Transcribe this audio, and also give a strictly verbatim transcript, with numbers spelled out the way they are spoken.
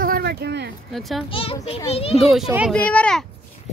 और बैठे हुए हैं। अच्छा, दो शौहर। एक देवर है।